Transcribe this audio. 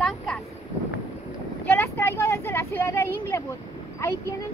Blancas. Yo las traigo desde la ciudad de Inglewood. Ahí tienen.